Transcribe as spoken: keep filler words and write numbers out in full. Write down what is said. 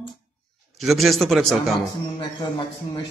Dobře, že jsi to podepsal, kámo. Maximum, jako maximum.